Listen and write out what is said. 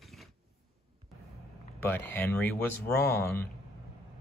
But Henry was wrong.